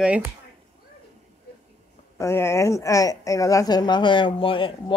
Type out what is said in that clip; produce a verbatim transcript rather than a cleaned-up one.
I, I, I got lots about her. What?